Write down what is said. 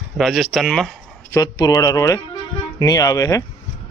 રાજસ્થાનમાં જોધપુરવાળા રોડે ની આવે છે.